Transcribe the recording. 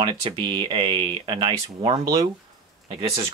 Want it to be a nice warm blue. Like this is